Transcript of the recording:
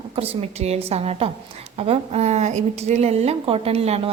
കുറച്ച് മെറ്റീരിയൽസാണ് കേട്ടോ. അപ്പം ഈ മെറ്റീരിയലെല്ലാം കോട്ടണിലാണ്.